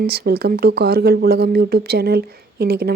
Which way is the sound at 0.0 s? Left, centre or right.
Right.